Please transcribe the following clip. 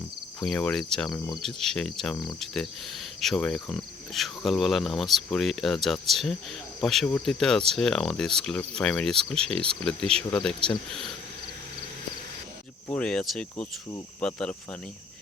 ভূঁইয়াবাড়ির জামে মসজিদ। সেই জামে মসজিদে সবাই এখন সকালবেলা নামাজ পড়ে যাচ্ছে। পার্শ্ববর্তীতে আছে আমাদের স্কুলের প্রাইমারি স্কুল, সেই স্কুলের দৃশ্যটা দেখছেন। পড়ে আছে কচু পাতার ফানি।